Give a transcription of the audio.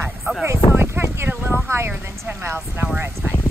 Okay, so it can get a little higher than 10 miles an hour at times.